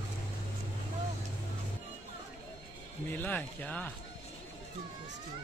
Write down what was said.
मेला है क्या?